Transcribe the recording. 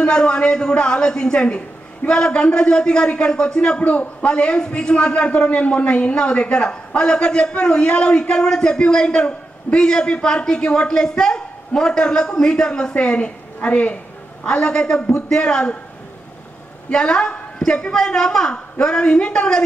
అనేది కూడా ఆలోచించండి. ఇవాళ గండ్రజ్యోతి గారు ఇక్కడికి వచ్చినప్పుడు వాళ్ళు ఏం స్పీచ్ మాట్లాడతారో నేను మొన్న విన్నా దగ్గర. వాళ్ళు ఒకరు చెప్పారు, ఇవాళ ఇక్కడ కూడా చెప్పి పోయింటారు, బీజేపీ పార్టీకి ఓట్లేస్తే మోటార్లకు మీటర్లు వస్తాయని. అరే వాళ్ళకైతే బుద్ధే రాదు. ఎలా చెప్పిపోయిన అమ్మ, ఎవరైనా వినింటారు కదా.